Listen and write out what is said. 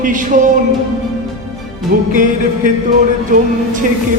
ভীষণ, বুকের ভেতর জমছে।